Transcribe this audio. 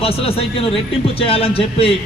బస్సుల సంఖ్యను రెట్టింపు చేయాలని చెప్పి.